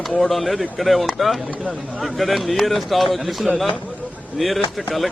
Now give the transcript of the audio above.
పోవడం లేదు, ఇక్కడే ఉంటా. ఇక్కడే నియరెస్ట్ ఆలోచిస్తున్నా, నియరెస్ట్.